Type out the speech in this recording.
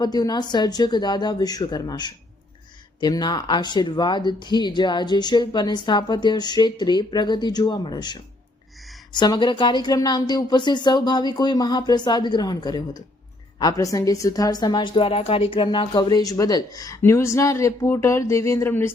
સ્થાપત્યોના સર્જક દાદા વિશ્વકર્મા છે. તેમના આશીર્વાદથી જ આજે શિલ્પ અને સ્થાપત્ય ક્ષેત્રે પ્રગતિ જોવા મળે છે. સમગ્ર કાર્યક્રમના અંતે ઉપસ્થિત સૌ ભાવિકોએ મહાપ્રસાદ ગ્રહણ કર્યો હતો. આ પ્રસંગે સુથાર સમાજ દ્વારા કાર્યક્રમના કવરેજ બદલ ન્યૂઝના રિપોર્ટર દેવેન્દ્ર.